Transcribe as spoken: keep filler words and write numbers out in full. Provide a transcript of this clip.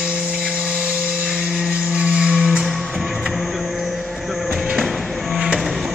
(no speech)